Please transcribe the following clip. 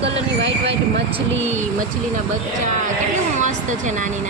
કલરની white white મછલી, મછલીના બચ્ચા કેટલું મસ્ત છે નાની.